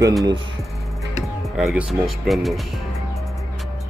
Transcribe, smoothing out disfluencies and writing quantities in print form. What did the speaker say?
Spindles. I gotta get some more spindles.